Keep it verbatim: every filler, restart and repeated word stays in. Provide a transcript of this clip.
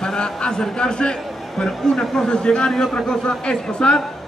Para acercarse, pero una cosa es llegar y otra cosa es pasar.